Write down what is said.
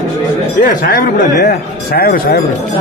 ಏ ಸಾಹೇಬ್ರು ಬಿಡಲ್ಲಿ, ಸಾಹೇಬ್ರು ಸಾಹೇಬ್ರು.